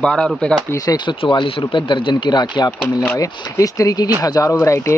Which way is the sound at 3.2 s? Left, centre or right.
Left.